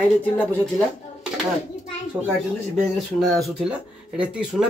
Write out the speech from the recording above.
ଏଇଠି ଚିହ୍ନା ପଇସା ଥିଲା, ହଁ, ସବୁ କାଟିଛନ୍ତି। ସେ ବ୍ୟାଗରେ ସୁନା ଆସୁଥିଲା। ଏଠି ଏତିକି ସୁନା।